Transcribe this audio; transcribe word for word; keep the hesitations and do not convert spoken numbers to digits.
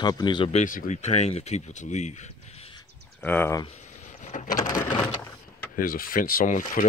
Companies are basically paying the people to leave. Um, here's a fence someone put